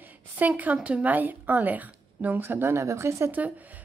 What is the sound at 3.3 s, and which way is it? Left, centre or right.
Speech, right.